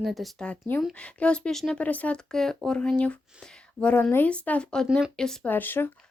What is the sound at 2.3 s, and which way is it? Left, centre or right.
Speech, centre.